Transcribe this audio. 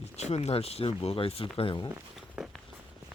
이 추운 날씨에 뭐가 있을까요?